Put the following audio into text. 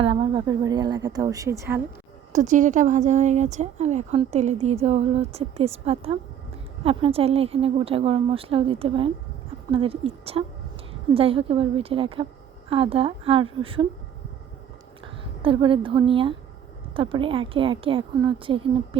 আর আমার বাপের বাড়ির এলাকাতে অবশ্যই ঝাল। তো জিরেটা ভাজা হয়ে গেছে, আর এখন তেলে দিয়ে দেওয়া হলো হচ্ছে তেজপাতা। আপনারা চাইলে এখানে গোটা গরম মশলাও দিতে পারেন, আপনাদের ইচ্ছা। যাই হোক, এবার বেটে রাখা আদা আর রসুন, তারপরে ধনিয়া, তারপরে একে একে এখন হচ্ছে এখানে।